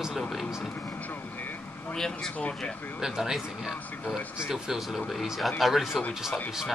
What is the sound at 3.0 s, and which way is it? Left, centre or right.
Speech, centre.